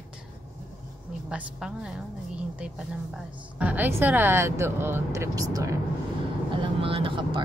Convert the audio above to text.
May bus pa nga, oh. Naghihintay pa ng bus. Ay, sarado, oh. Thrift store. Alang mga nakapark.